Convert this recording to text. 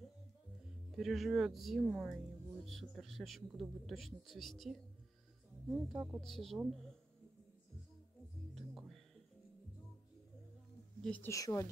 Переживет зиму и будет супер. В следующем году будет точно цвести. Ну, так вот сезон такой. Есть еще один.